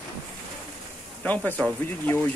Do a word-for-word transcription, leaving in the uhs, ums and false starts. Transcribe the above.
Então, pessoal, o vídeo de hoje.